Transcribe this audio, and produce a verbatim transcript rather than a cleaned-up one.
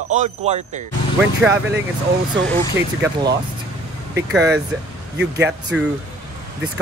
Old Quarter. When traveling, it's also okay to get lost because you get to discover.